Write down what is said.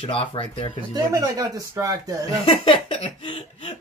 It off right there because you. Damn it! I got distracted.